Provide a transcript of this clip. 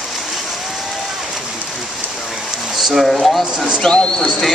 So Austin Stock for Stan.